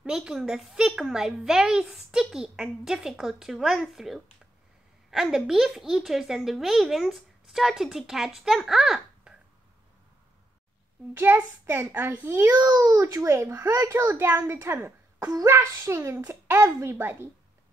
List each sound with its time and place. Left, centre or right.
0.0 s a woman's voice: centre
11.1 s a woman's voice: right
12.4 s a child's voice: right
13.1 s a child's voice: right
14.0 s a woman's voice: right
14.5 s a child's voice: right